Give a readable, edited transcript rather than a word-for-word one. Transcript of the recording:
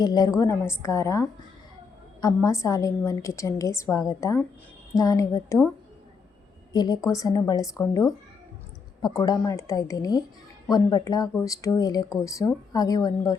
ಎಲ್ಲರಿಗೂ ನಮಸ್ಕಾರ. ಅಮ್ಮ ಸಾಲಿನ್ ಒನ್ ಕಿಚನ್ಗೆ ಸ್ವಾಗತ. ನಾನಿವತ್ತು ಎಲೆಕೋಸನ್ನು ಬಳಸ್ಕೊಂಡು ಪಕೋಡ ಮಾಡ್ತಾಯಿದ್ದೀನಿ. ಒಂದು ಬಟ್ಲಾಗುವಷ್ಟು ಎಲೆಕೋಸು, ಹಾಗೆ ಒಂದು.